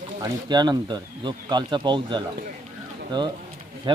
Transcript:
आणि त्यानंतर जो कालचा पाऊस झाला तर ह्या.